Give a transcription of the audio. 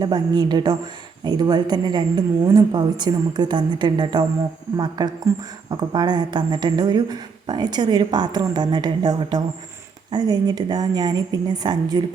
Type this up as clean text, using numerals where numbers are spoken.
ഭംഗിയുണ്ട് കേട്ടോ. ഇതുപോലെ തന്നെ 2-3 പൗച്ച് നമുക്ക് തന്നിട്ടുണ്ട് കേട്ടോ. മക്കൾക്കും ഒക്കെ പാടെ തന്നിട്ടുണ്ട്. ഒരു ചെറിയൊരു പാത്രവും തന്നിട്ടുണ്ട് കേട്ടോ. അത് കഴിഞ്ഞിട്ട് ഇതാ ഞാൻ പിന്നെ സഞ്ജുവിൽ.